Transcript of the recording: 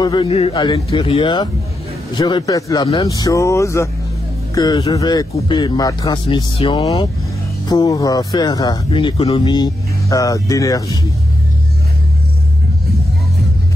Revenu à l'intérieur, je répète la même chose, que je vais couper ma transmission pour faire une économie d'énergie.